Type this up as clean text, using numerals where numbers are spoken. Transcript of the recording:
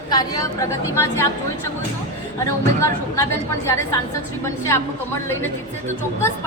કાર્ય પ્રગતિમાં છે, આપ જોઈ શકો છો. અને ઉમેદવાર શોભનાબેન પણ જ્યારે સાંસદ શ્રી બનશે, આપણું કમળ લઈને જીતશે તો ચોક્કસ.